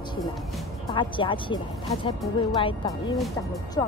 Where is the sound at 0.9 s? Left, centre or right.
Centre.